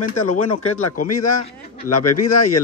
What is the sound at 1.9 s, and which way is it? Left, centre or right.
Speech, left.